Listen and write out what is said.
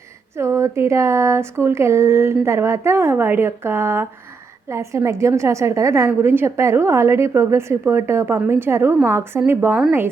So తీరా స్కూల్కి వెళ్ళిన తర్వాత వాడి యొక్క last time exams రాశాడు కదా, దాని గురించి చెప్పారు. Already progress report పంపించారు, మార్క్స్ అన్నీ బాగున్నాయి.